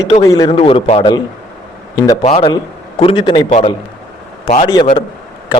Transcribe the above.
கலித்தொகையிலிருந்து ஒரு பாடல். இந்த பாடல் குறிஞ்சித்திணை பாடல். பாடியவர் க.